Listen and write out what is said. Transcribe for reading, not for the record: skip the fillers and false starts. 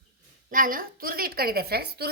ನಾನು ತುರಿದು ಇಟ್ಕೊಂಡಿದ್ದೆ ಫ್ರೆಂಡ್ಸ್.